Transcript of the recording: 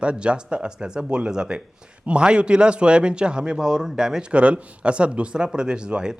जास्त असल्याचं बोललं जाते. महायुतीला सोयाबीनच्या हमीभावावरून डॅमेज करल असा दुसरा प्रदेश जो आहे.